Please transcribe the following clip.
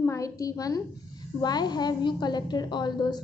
Mighty one, why have you collected all those